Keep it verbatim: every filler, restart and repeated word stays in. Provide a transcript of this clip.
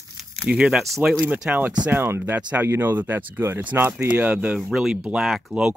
You hear that slightly metallic sound. That's how you know that that's good. It's not the, uh, the really black low